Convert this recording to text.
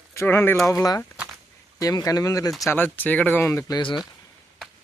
చూడండి లోపల ఏం కనిపించలేదు, చాలా చీకటిగా ఉంది ప్లేస్.